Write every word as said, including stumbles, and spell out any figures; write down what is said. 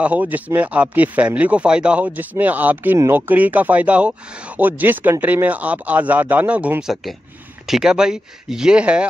हो, जिसमें आपकी फैमिली को फ़ायदा हो, जिसमें आपकी नौकरी का फ़ायदा हो और जिस कंट्री में आप आज़ादाना घूम सकें। ठीक है भाई, ये है।